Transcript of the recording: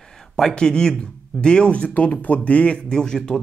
Pai querido, Deus de todo poder, Deus de toda